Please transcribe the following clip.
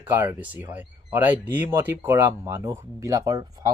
কাৰ বেছি হয়? সদায় ডিমটিভ কৰা মানুহবিলাকৰ।